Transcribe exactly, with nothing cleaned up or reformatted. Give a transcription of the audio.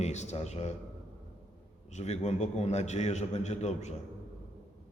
Miejsca, że żywię głęboką nadzieję, że będzie dobrze.